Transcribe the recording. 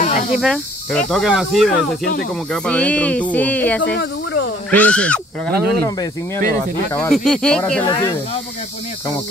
Aquí, pero. Pero tóquenlo así, ve, se siente como que va para adentro un tubo. Sí, ya sé. Como duro. Espérese. Pero agarra duro, hombre, sin miedo, así, cabal. Ahora se le sirve. Como que.